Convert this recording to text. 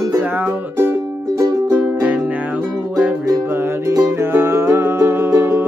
Out, and now everybody knows.